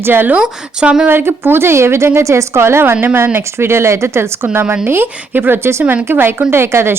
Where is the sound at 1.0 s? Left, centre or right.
Right.